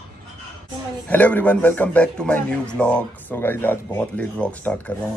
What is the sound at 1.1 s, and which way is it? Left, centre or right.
A man's voice, centre.